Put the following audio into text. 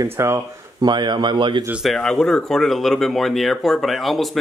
Can tell my luggage is there. I would have recorded a little bit more in the airport, but I almost missed.